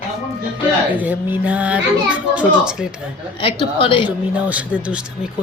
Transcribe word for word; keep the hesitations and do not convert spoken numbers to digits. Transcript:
এই যে মিনা আর ছোট ছেলেটা, একটু পরে। মিনা ওর সাথে দুষ্টামি।